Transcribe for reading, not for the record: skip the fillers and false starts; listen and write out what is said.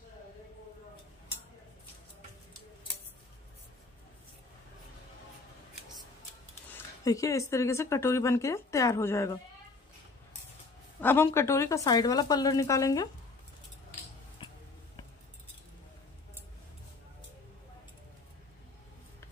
देखिए इस तरीके से कटोरी बनके तैयार हो जाएगा। अब हम कटोरी का साइड वाला पल्लर निकालेंगे।